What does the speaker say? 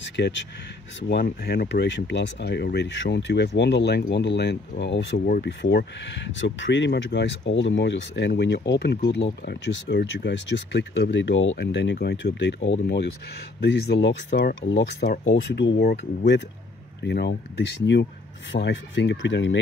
Sketch. It's one hand operation plus I already shown to you. We have Wonderland. Wonderland also worked before. So pretty much, guys, all the modules. And when you open Good Lock, I just urge you guys, just click update all, and then you're going to update all the modules. This is the Lockstar. Lockstar also do work with, you know, this new 5 fingerprint animation.